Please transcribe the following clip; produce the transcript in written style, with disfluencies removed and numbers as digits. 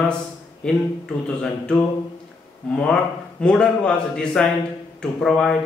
In 2002. Moodle was designed to provide